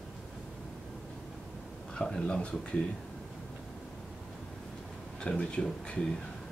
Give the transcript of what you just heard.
Heart and lungs okay. Temperature okay.